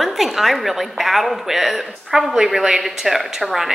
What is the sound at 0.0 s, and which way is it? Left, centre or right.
A woman's voice, centre.